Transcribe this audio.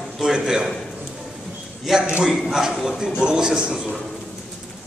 До етеру. Як ми, наш колектив, боролися з цензурою?